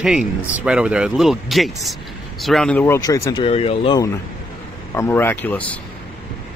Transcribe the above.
Chains right over there, the little gates surrounding the World Trade Center area alone are miraculous.